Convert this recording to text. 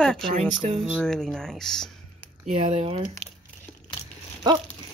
Actually look really nice. Yeah, they are. Oh.